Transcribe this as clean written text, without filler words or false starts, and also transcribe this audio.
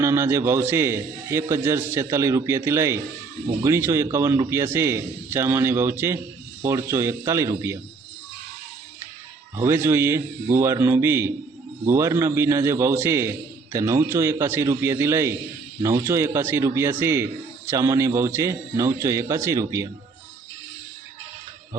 ચણાના જે ભાવ છે 1046 રૂપિયાથી લઈ 1951 રૂપિયા છે. સામાન્ય ભાવ છે 1641 રૂપિયા. હવે જોઈએ ગુવારનું બી. ગુવારના બીના જે ભાવ છે તે 981 રૂપિયાથી લઈ 981 રૂપિયા છે. સામાન્ય ભાવ છે 981 રૂપિયા.